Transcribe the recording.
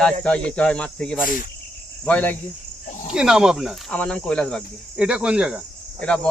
আসতে হয়, যেতে হয় মাঠ থেকে বাড়ি, ভয় লাগছে। কি নাম আপনার? আমার নাম কৈলাস বাগদি। এটা কোন জায়গা? এটা।